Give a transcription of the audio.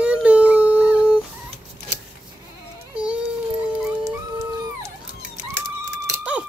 Hello.